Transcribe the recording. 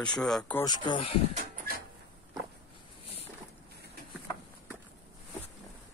Большое окошко.